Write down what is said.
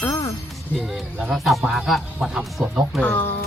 อ๋อ ที่แล้วก็กลับมาก็มาทำสวนนกเลย อ๋อ